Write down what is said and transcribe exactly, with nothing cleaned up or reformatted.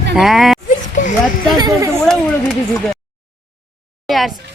எத்தனை கூட உங்களுக்கு இது.